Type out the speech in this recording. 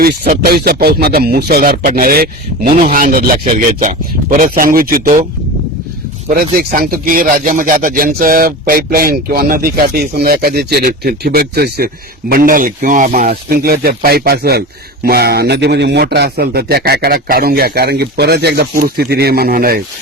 27चा पाऊस मात्र मुसळधार पडणार आहे, म्हणून हा अंदाज लक्षात घ्यायचा. परत सांगू इच्छितो, परत एक सांगतो की राज्यामध्ये आता ज्यांचं पाईपलाईन किंवा नदीकाठी समजा एखाद्याचे ठिबकचं बंडल किंवा स्प्रिंकलरचे पाईप असेल, नदीमध्ये मोटर असेल, तर त्या काय करा, काढून घ्या, कारण की परत एकदा पूरस्थिती निर्माण होणार आहे.